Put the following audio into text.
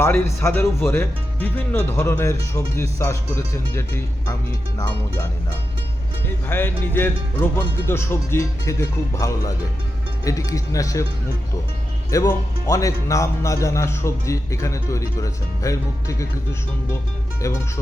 বাড়ির ছাদের উপরে বিভিন্ন ধরনের সবজির চাষ করেছেন, যেটি আমি নামও জানি না। এই ভাইয়ের নিজের রোপণকৃত সবজি খেতে খুব ভালো লাগে। এটি কীটনাশক মুক্ত এবং অনেক নাম না জানা সবজি এখানে তৈরি করেছেন। ভাইয়ের মুখ থেকে কিছু শুনবো এবং।